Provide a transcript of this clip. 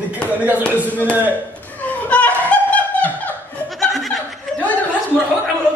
Ninkaas wuxuu sameynaya. Jooji, maxaa marxuud camal.